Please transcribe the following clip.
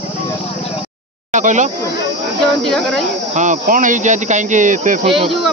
କହିଲ? ଜୟନ୍ତୀ। ହଁ, କ'ଣ ହେଇଛି ଆଜି? କାହିଁକି ଏତେ? ଏଇ ଯୋଉ।